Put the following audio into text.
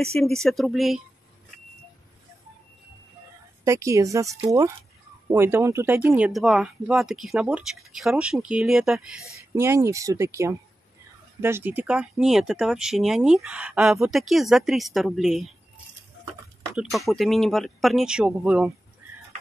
70 рублей. Такие за 100. Ой, да он тут один, нет, два. Два таких наборчика, такие хорошенькие. Или это не они все-таки? Подождите-ка. Нет, это вообще не они. А вот такие за 300 рублей. Тут какой-то мини-парничок был.